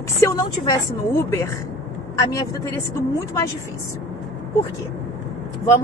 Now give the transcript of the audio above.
Se eu não tivesse no Uber, a minha vida teria sido muito mais difícil. Por quê? Vamos